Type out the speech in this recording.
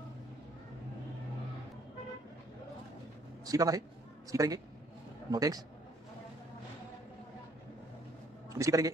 Skip करना है, skip करेंगे, नो thanks, इसको स्किप करेंगे।